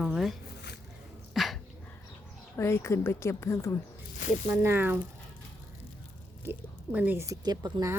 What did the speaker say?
องเอ้ย บ่ได้ขึ้นไปเก็บเทิงทุน เก็บมะนาว มื้อนี้สิเก็บบักนาว